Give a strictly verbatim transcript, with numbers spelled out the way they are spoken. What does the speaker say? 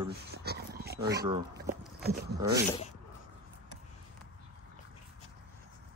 Hey, girl. Hey.